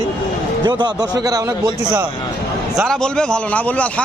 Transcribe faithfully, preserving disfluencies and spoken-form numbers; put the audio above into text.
যেহেতু দর্শকেরা অনেক বলতেছে, যারা বলবে ভালো, না বলবে।